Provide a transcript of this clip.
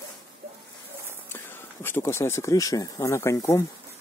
Что касается крыши, она коньком.